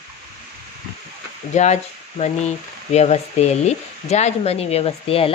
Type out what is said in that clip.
Jazz ಮನಿ ವ್ಯವಸ್ಥೆಯಲ್ಲಿ jazz ಮನಿ ವ್ಯವಸ್ಥೆಯ.